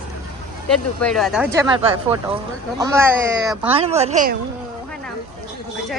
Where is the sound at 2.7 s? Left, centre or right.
Centre.